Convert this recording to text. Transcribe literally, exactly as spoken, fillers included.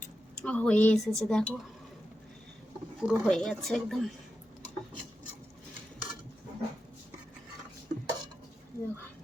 হয়ে এসেছে দেখো, পুরো হয়ে গেছে একদম। দেখো।